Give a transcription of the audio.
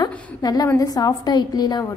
நல்லா வந்து சாஃப்டாக இட்லிலாம் வரும்.